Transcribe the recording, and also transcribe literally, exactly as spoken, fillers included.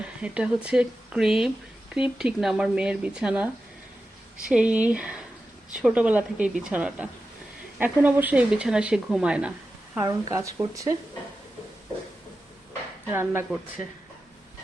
এটা হচ্ছে ক্রিব, ক্রিব ঠিক না, আমার মেয়ের বিছানা, সেই ছোটবেলা থেকে এই বিছানাটা। এখন অবশ্য এই বিছানা সে ঘুমায় না। হারুন কাজ করছে, রান্না করছে।